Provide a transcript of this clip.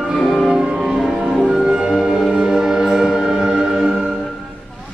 (no speech)